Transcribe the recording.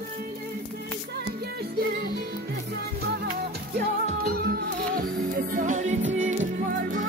Öyle sevsen keşke desen bana ya. Cesaretin var mı?